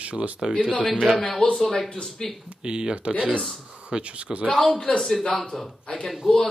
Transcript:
Решил оставить этот мир. И я также хочу сказать,